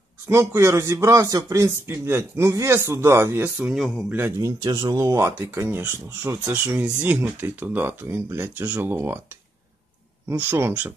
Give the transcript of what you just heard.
З кнопкою я розібрався, в принципі, блядь, ну весу, да, весу у нього, блядь, він тяжеловатий, конечно. Що це, що він зігнутий, то да, то він, блядь, тяжеловатий. Ну що вам ще?